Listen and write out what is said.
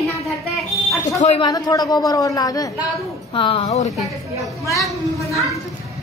तो कोई बात ना, थोड़ा गोबर और ला दे। हाँ और क्या।